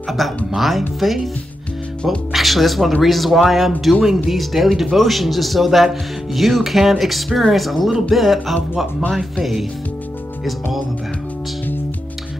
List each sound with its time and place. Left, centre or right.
0.5 s speech: centre